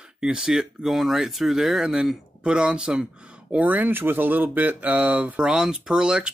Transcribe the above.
You can see it going right through there, and then put on some orange with a little bit of bronze Pearl Ex